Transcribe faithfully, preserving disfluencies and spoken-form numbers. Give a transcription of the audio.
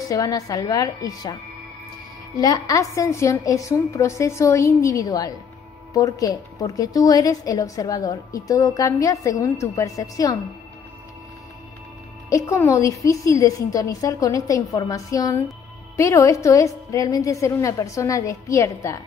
Se van a salvar y ya. La ascensión es un proceso individual. ¿Por qué? Porque tú eres el observador y todo cambia según tu percepción. Es como difícil de sintonizar con esta información, pero esto es realmente ser una persona despierta.